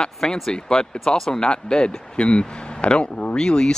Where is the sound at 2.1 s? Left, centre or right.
Left.